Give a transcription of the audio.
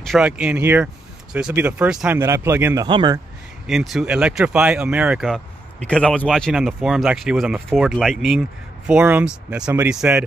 Truck in here. So this will be the first time that I plug in the Hummer into Electrify America, because I was watching on the forums, actually it was on the Ford Lightning forums, that somebody said